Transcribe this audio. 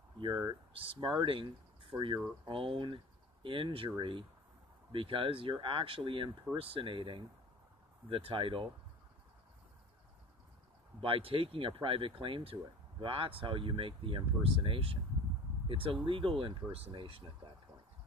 You're smarting for your own injury because you're actually impersonating the title by taking a private claim to it. That's how you make the impersonation. It's a legal impersonation at that point.